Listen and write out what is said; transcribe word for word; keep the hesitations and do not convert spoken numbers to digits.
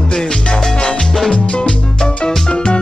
Te.